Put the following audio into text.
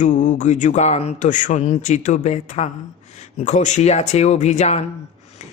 যুগ যুগান্ত সঞ্চিত ব্যথা ঘষিয়াছে অভিযান।